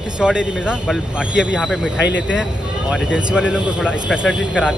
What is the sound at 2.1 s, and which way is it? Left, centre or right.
Speech, left.